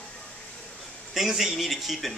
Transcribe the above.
Things that you need to keep in